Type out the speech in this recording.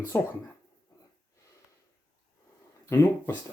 Сохне. Ну, ось так.